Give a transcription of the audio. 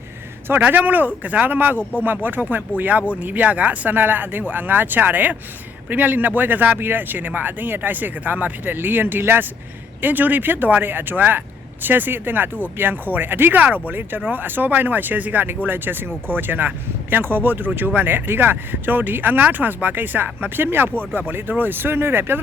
ဆိုတော့ဒါကြောင့်မလို့ကစားသမားကိုပုံမှန်ပွဲထွက်ခွင့်ပိုရဖို့နည်းပြကဆန်ဒါလန်အသင်းကိုအငှားချတယ်။ပရီးမီးယားလိနှစ်ပွဲကစားပြီးတဲ့အချိန်တွေမှာအသင်းရဲ့တိုက်စစ်ကစားသမားဖြစ်တဲ့ Liam Delap injury ဖြစ်သွားတဲ့အတွက် Chelsea အသင်းကသူ့ကိုပြန်ခေါ်တယ်။အဓိကတော့ပေါ့လေကျွန်တော်အစောပိုင်းတော့ Chelsea က Nicolas Jackson ကိုခေါ်ချင်တာပြန်ခေါ်ဖို့သူတို့ကြိုးပမ်းတယ်။အဓိကကျွန်တော်ဒီအငှား transfer ကိစ္စမဖြစ်မြောက်ဖို့အတွက်ပေါ့လေသူတို့ဆွေးနွေးတယ်ပြဿ